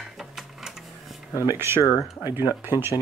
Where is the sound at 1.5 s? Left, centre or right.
Right.